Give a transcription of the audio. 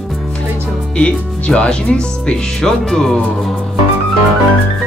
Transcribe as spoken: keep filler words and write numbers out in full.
E Diógenes Peixoto.